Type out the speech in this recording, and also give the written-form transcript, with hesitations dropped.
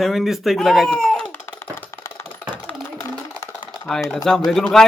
नवीन दिसतंय तिला काय ते. आयला जांभळे तुला काय.